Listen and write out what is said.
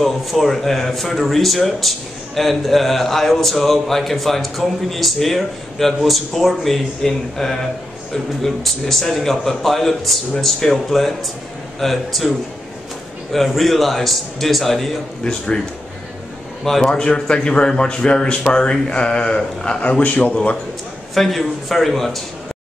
For further research, and I also hope I can find companies here that will support me in setting up a pilot scale plant to realize this idea. This dream. Roger, thank you very much. Very inspiring. I wish you all the luck. Thank you very much.